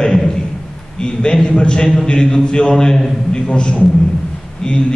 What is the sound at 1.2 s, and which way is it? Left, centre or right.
A man's voice, centre.